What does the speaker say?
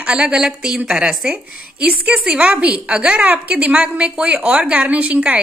अलग अलग 3 तरह से। इसके सिवा भी अगर आपके दिमाग में कोई और गार्निशिंग का